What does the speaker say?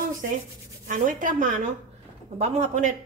Entonces, a nuestras manos nos vamos a poner